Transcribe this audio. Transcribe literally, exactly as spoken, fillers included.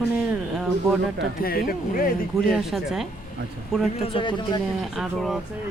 বর্ডারটা থেকে ঘুরে আসা যায়। আচ্ছা। পুরো একটা চক্কর দিলে আরও।